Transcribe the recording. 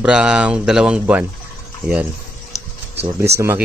Sobrang 2 buwan. Ayan. So mabilis lumaki.